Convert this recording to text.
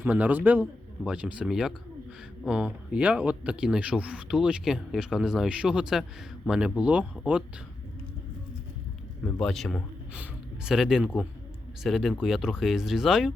Мене розбило, бачимо самі як. О, я от такі знайшов втулочки, я ж кажу, не знаю, з чого це. У мене було. От ми бачимо серединку. Серединку я трохи зрізаю.